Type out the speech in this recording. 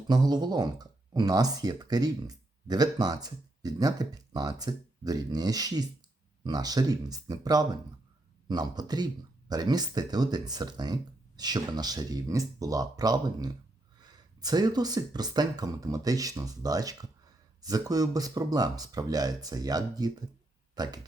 Головоломка. У нас є така рівність. 19 відняти 15 дорівнює 6. Наша рівність неправильна. Нам потрібно перемістити один сірник, щоб наша рівність була правильною. Це є досить простенька математична задачка, з якою без проблем справляються як діти, так і